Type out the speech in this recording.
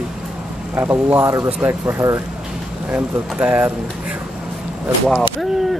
I have a lot of respect for her and the dad, and that's wild.